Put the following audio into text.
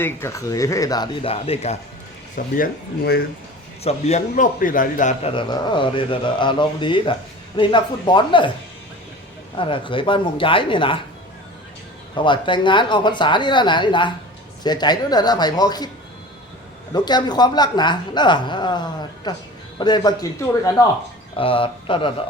นี่ก็เขยเฮ้ยด่า นี่ด่า นี่กะเสบียง หน่วยเสบียงรบนี่นะ นี่นะ นี่นะ อารมณ์ดีนะ นี่นักฟุตบอลเนอะ อะไร เขยบ้านม่วงยายนี่นะ เขาว่าแต่งงานออกพรรษานี่แล้วนะ นี่นะ เสียใจด้วยนะ ถ้าไผผ่อคลิป ดวงแก้วมีความรักนะ เนอะ บ่ได้มากิ๋นจู้ด้วยกั๋นเนาะ